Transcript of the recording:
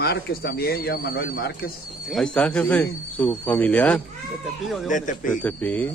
Márquez también, ya Manuel Márquez. ¿Sí? Ahí está, jefe, sí. Su familiar. ¿De Tepic o de dónde? De Tepic. De Tepic.